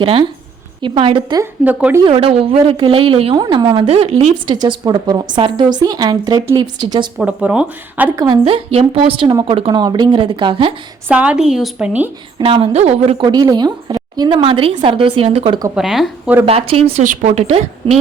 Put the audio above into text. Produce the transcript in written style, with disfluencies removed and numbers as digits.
இப்போ அடுத்து இந்த கொடியோட ஒவ்வொரு கிளையிலையும் நம்ம வந்து லீஃப் ஸ்டிச்சஸ் போட போகிறோம். Zardozi and thread leaf stitches போட போகிறோம். அதுக்கு வந்து எம்போஸ்ட் நம்ம கொடுக்கணும் அப்படிங்கிறதுக்காக சாதி யூஸ் பண்ணி நான் வந்து ஒவ்வொரு கொடியிலையும் இந்த மாதிரி சர்தோசி வந்து கொடுக்க போகிறேன். ஒரு back chain stitch போட்டுட்டு